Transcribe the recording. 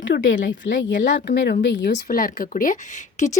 To day லைஃப்பில் எல்லாருக்குமே ரொம்ப யூஸ்ஃபுல்லாக இருக்கக்கூடிய கிச்சன்.